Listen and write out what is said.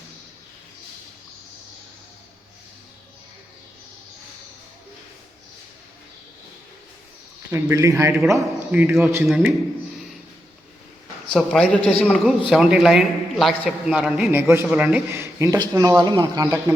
Building height కూడా నీట్గా వచ్చిందండి. సో ప్రైస్ వచ్చేసి మనకు 79 lakhs చెప్తున్నారండి, నెగోషియబుల్ అండి. ఇంట్రెస్ట్ ఉన్న వాళ్ళు మన కాంటాక్ట్.